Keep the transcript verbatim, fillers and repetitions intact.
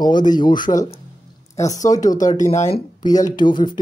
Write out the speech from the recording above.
Over the usual S O two thirty-nine P L two fifty.